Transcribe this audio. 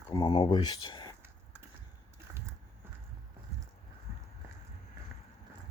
Mam obejść.